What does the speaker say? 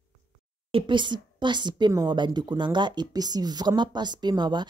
Epesi mpasi mpe mawa, bandeko na nga, epesi vraiment mpasi mpe mawa.